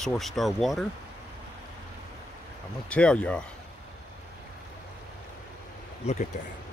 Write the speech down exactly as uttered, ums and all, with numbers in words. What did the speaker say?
Sourced our water. I'm gonna tell y'all, look at that.